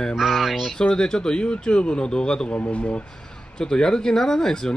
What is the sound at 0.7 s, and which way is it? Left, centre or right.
A man's voice, centre.